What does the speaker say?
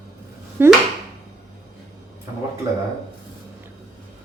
కనబట్టలేదా?